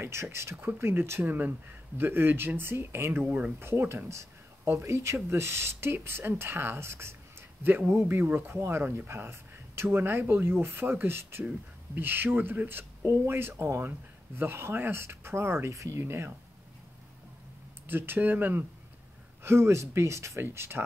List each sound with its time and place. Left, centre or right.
0.0 s speech: right
0.6 s speech: right
1.2 s speech: right
3.5 s speech: right
17.8 s speech: right
19.4 s speech: right